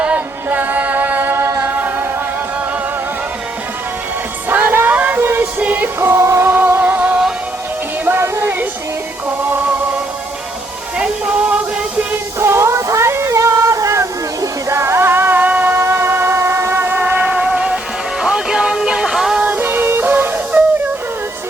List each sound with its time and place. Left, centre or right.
0.0 s a capella: right
1.7 s music: right
4.4 s music: right
5.5 s music: right
9.4 s music: right
10.9 s music: centre
12.4 s a sound: right; by 17.7 s centre
18.2 s music: centre
19.5 s music: right